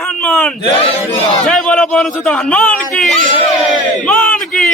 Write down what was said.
హనుమాన్ జై బోలో పవనసుత హనుమాన్ కి, హనుమాన్ కి.